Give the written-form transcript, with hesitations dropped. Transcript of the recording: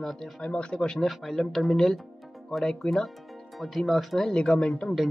आते हैं। 5 मार्क्स के क्वेश्चन है phylum terminal, coda equina, और 3 मार्क्स में है लिगामेंटम।